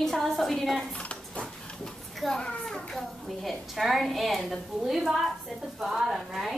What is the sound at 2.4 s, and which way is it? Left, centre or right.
Children playing, centre.